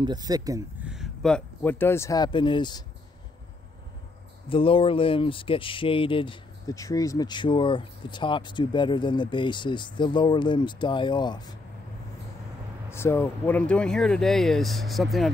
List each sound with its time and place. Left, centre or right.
0.0 s speech: centre
0.9 s speech: centre
4.5 s speech: left
12.9 s speech: centre